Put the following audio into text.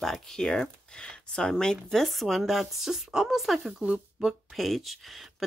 Back here. So I made this one that's just almost like a glue book page, but